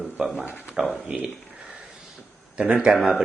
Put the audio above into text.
ประมาทต่อเหตุ ดังนั้นการมาป